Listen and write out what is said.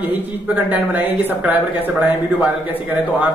यही चीज पे कंटेंट बनाएंगे कि सब्सक्राइबर कैसे बढ़ाएं, वीडियो वायरल कैसे करें। तो आप।